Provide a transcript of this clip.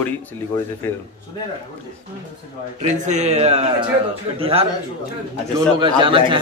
सिलीगुड़ी से फिर ट्रेन से कटिहार। जो लोग जाना चाहें।